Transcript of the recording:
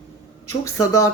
Çok sadakat.